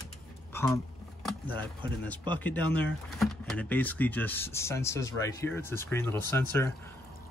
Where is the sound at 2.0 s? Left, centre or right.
Centre.